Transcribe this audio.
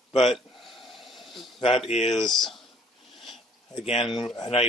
But that is, again, a nice